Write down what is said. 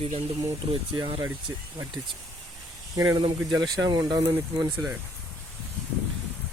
രണ്ട് മോട്ടോർ വെച്ച് ആറടിച്ച് വറ്റിച്ച്. ഇങ്ങനെയാണ് നമുക്ക് ജലക്ഷാമം ഉണ്ടാകുന്നതെന്ന് ഇപ്പോൾ മനസ്സിലായത്.